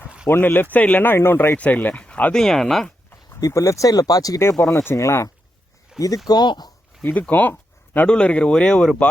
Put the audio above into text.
ஒன்று லெஃப்ட் சைட்லனா இன்னொன்று ரைட் சைடில். அது ஏன்னா இப்போ லெஃப்ட் சைடில் பாய்ச்சிக்கிட்டே போகிறோன்னு வச்சுங்களேன், இதுக்கும் இதுக்கும் நடுவில் இருக்கிற ஒரே ஒரு